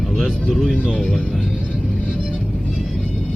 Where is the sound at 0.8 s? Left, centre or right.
Centre.